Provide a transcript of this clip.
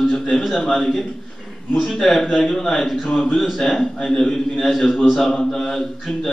جىق دەيمىز، ئەمما لېكىن مۇشۇ تەرەپلەرگە ناھايىتى كۆڭۈل بۆلۈنسە، ئەينى ئۆيدە بىر نەرسە يازغىلى سالغاندا، كۈندە.